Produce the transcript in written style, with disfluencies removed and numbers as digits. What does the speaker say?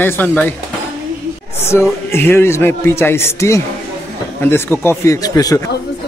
Nice one, भाइ। So here is my peach ice tea अनि त्यसको coffee espresso.